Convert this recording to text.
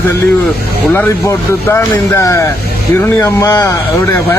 சொல்லி உளறி போட்டு தான் இந்த ஹிருணி அம்மா அவருடைய.